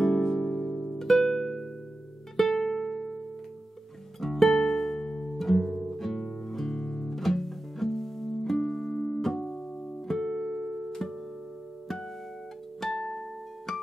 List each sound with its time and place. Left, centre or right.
0.0 s harp: centre
2.3 s music: centre
4.2 s music: centre
12.8 s music: centre